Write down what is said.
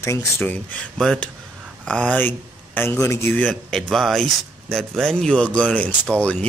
Things doing, but I am going to give you an advice that when you are going to install a new